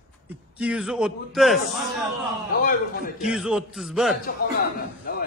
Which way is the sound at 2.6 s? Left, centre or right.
Left.